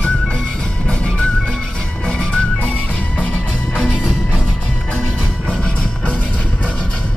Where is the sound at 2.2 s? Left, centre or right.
Centre.